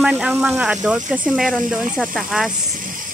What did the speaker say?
Man ang mga adult kasi meron doon sa taas.